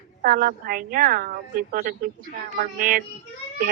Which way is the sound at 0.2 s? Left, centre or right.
Right.